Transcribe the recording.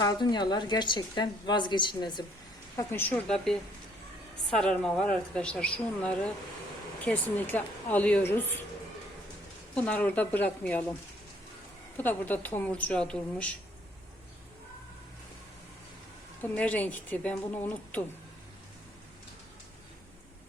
Sardunyalar gerçekten vazgeçilmezim. Bakın şurada bir sararma var arkadaşlar. Şunları kesinlikle alıyoruz. Bunları orada bırakmayalım. Bu da burada tomurcuğa durmuş. Bu ne renkti? Ben bunu unuttum.